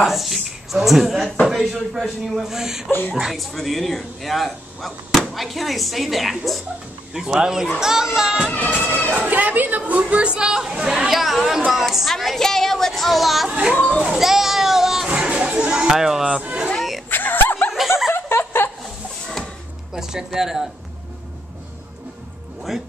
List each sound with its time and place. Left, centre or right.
0.0 s speech: centre
7.2 s speech: centre
9.3 s speech: right; by 11.1 s centre
11.1 s speech: centre
13.5 s speech: centre
13.8 s children playing: centre
15.0 s a sound: right
15.9 s speech: centre
16.6 s chatter: centre
17.1 s snicker: left
17.7 s a sound: centre
18.1 s a sound: left
19.9 s speech: centre
22.7 s speech: centre